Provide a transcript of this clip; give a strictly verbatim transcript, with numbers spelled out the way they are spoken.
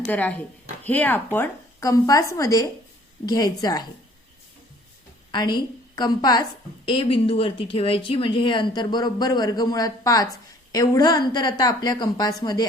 अंतर आहे हे आपण कंपासमध्ये घ्यायचं आहे आणि कंपास ए बिंदूवरती ठेवायची, म्हणजे हे अंतर बरोबर वर्गमुळात पाच एवढं अंतर आता आपल्या कंपासमध्ये.